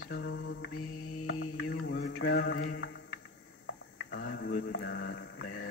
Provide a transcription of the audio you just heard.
Told me you were drowning, I would not lend.